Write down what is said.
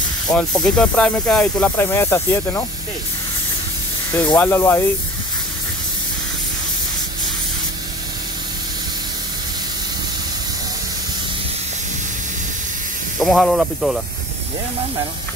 Con el poquito de primer que hay, tú la primeas hasta 7, ¿no? Sí. Sí, guárdalo ahí. ¿Cómo jaló la pistola? Bien, más o menos.